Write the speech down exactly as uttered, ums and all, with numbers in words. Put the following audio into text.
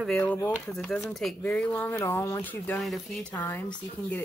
Available, because it doesn't take very long at all. Once you've done it a few times, you can get it.